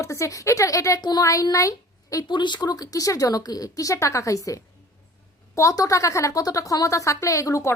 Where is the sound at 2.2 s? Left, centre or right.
Left.